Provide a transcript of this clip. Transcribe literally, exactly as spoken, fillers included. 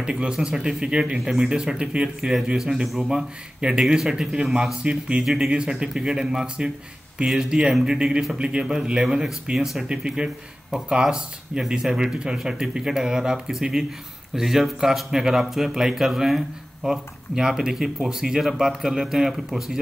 Matriculation certificate, intermediate certificate, graduation, diploma या degree certificate, marksheet, P G degree certificate and marksheet, P H D या M D degree applicable, relevant experience certificate और cast या disability certificate अगर आप किसी भी reserve cast में अगर आप जो है अप्लाई कर रहे हैं। और यहाँ पे देखिए प्रोसीजर, अब बात कर लेते हैं यहाँ पे प्रोसीजर।